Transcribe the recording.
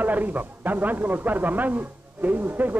All'arrivo, dando anche uno sguardo a Magni che insegue.